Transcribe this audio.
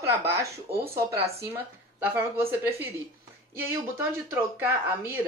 Para baixo ou só para cima, da forma que você preferir. E aí o botão de trocar a mira.